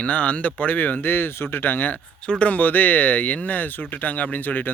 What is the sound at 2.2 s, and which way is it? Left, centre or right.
Speech, left.